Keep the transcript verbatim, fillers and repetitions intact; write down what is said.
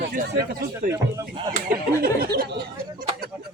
शिजतंय का सुचतंय?